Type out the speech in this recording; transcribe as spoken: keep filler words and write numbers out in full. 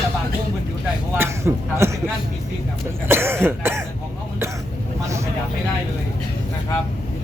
แต่บางวงมันอยู่ได้เพราะว่าถ้ามันเป็นงานปีซีกับมันกับได้แต่ของเขามันมันขยับไม่ได้เลยนะครับ